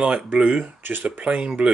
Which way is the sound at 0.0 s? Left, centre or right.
Right.